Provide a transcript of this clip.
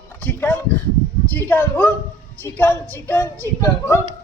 Chikang, chikang hu, chikang, chikang, chikang hu.